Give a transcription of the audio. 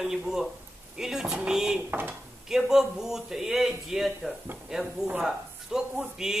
Не было. И людьми, кеб обута и одета, як була, что купить.